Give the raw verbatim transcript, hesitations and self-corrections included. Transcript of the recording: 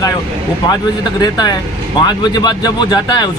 वो पाँच बजे तक रहता है। पाँच बजे बाद जब वो जाता है।